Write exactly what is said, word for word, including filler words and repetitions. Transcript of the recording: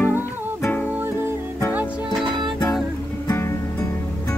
को भूल ना जाना।